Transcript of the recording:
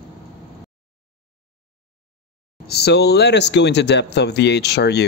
So let us go into depth of the HRU.